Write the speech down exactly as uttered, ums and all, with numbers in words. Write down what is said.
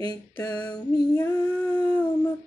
Então minha alma.